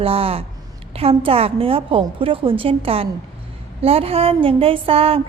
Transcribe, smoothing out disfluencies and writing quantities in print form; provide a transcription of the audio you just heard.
ลา ทำจากเนื้อผงพุทธคุณเช่นกัน และท่านยังได้สร้าง